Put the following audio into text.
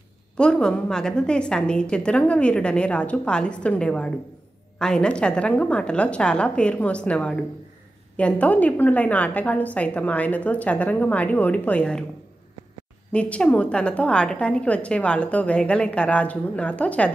పూర్వం మగధ దేశాన్ని చతురంగ వీరుడనే రాజు పాలిస్తుండేవాడు. ఆయన చదరంగం ఆటలో చాలా పేరు మోసినవాడు. ఎంతో నిపుణులైన ఆటగాళ్ళు సైతం ఆయనతో చదరంగం ఆడి ఓడిపోయారు. నిత్యము తనతో ఆడటానికి వచ్చే వాళ్ళతో వేగలేక రాజు నాతో